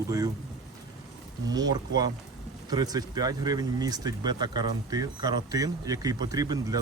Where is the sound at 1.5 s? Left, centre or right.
Centre.